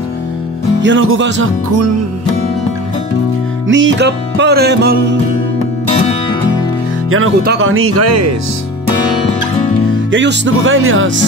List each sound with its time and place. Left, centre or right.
0.8 s music: right
3.6 s music: right
7.1 s speech: right
10.1 s music: right